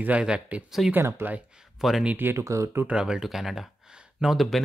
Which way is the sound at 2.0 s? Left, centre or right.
Right.